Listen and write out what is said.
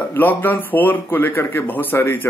Lockdown 4 को लेकर के बहुत सारी।